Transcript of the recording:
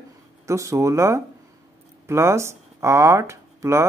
तो 16 plus 8 plus.